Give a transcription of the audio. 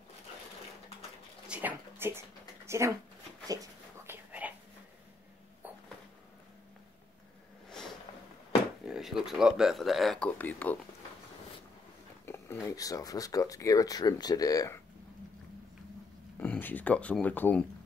Sit down, sit, sit down, sit. Okay, ready. Yeah, she looks a lot better for the haircut, people. Right, so I've just got to give her a trim today. She's got some little